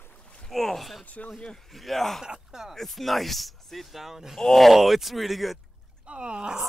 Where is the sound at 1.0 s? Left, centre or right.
Left.